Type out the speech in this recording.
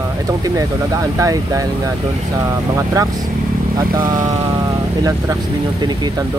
Itong team na ito nag-aantay dahil nga doon sa mga trucks at ilang trucks din yung tinikitan doon.